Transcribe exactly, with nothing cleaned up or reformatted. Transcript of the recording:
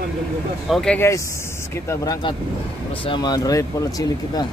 Oke guys, kita berangkat bersama driver cilik kita.